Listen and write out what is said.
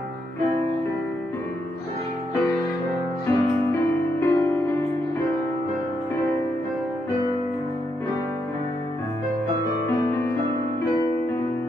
(no speech)